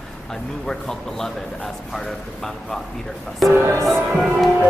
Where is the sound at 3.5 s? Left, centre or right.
Right.